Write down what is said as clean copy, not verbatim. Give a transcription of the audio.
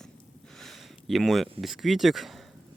Їмо бісквітик.